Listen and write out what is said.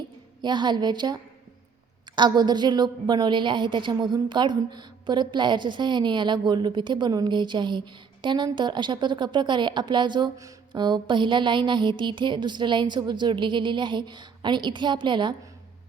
या हलव्याच्या अगोदर जे लूप बनवलेले आहे त्याच्यामधून काढून परत प्लायरच्या सहाय्याने याला गोल लूप इथे बनवून घ्यायचे आहे. त्यानंतर अशा प्रकारे आपला जो पहिला लाईन आहे ती इथे दुसऱ्या लाईनसोबत जोडली गेलेली आहे आणि इथे आपल्याला.